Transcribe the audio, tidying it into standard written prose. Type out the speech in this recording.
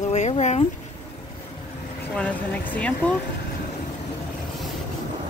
The way around. One is an example.